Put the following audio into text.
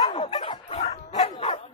(no speech)